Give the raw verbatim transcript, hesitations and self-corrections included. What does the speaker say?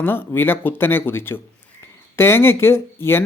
വില കുത്തനെ കുതിച്ചു. തേങ്ങയ്ക്ക് എൻ.